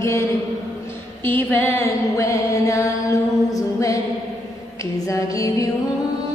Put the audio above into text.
Beginning, even when I lose and win, 'cause I give you all.